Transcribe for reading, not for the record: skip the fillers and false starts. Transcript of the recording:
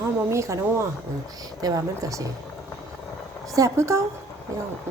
เฮาบ่มีคนอร์ แต่ว่ามันก็สิแซ่บคือเก่าพี่น้อง